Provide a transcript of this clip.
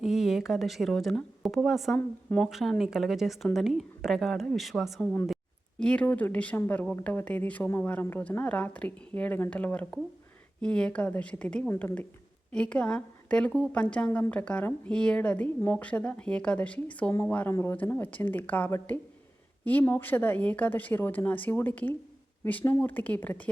ఈ ఏకాదశి రోజున ఉపవాసం మోక్షాన్ని కలగజేస్తుందని ప్రగాఢ విశ్వాసం ఉంది. ఈరోజు డిసెంబర్ 1వ తేదీ సోమవారం రోజున రాత్రి 7 గంటల వరకు ఈ ఏకాదశి తిథి ఉంటుంది. ఇక తెలుగు పంచాంగం ప్రకారం ఈ ఏడాది మోక్షద ఏకాదశి సోమవారం రోజున వచ్చింది. కాబట్టి ఈ మోక్షద ఏకాదశి రోజున శివుడికి, విష్ణుమూర్తికి ప్రత్యేక.